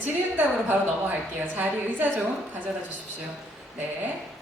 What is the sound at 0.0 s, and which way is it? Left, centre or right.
A woman's voice, right.